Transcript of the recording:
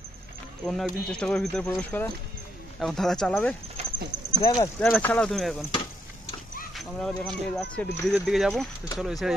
অন্য একদিন চেষ্টা করবো ভিতরে প্রবেশ করা। এখন দাদা চালাবে, ড্রাইভার চালাও তুমি এখন। আমরা আবার এখান থেকে যাচ্ছি, একটু ব্রিজের দিকে যাবো। তো চলো এসে।